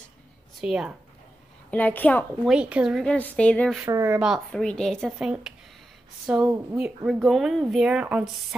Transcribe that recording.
So yeah. And I can't wait because we're going to stay there for about 3 days, I think. So we're going there on